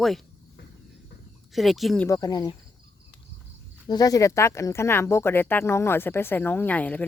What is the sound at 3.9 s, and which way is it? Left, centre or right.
Speech, centre.